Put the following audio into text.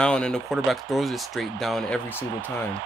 And the quarterback throws it straight down every single time.